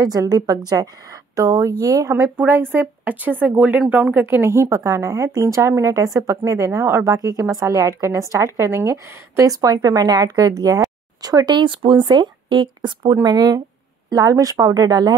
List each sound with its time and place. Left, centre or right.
0.0 s a woman's voice: right
2.3 s a woman's voice: right
6.3 s a woman's voice: right
7.1 s a woman's voice: right